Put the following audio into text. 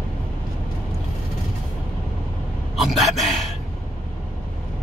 I'm Batman.